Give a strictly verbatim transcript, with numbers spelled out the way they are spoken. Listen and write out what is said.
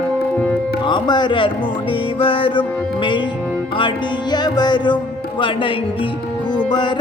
அமரர் முனிவரும் மெய் அடியவரும் வணங்கி குமர.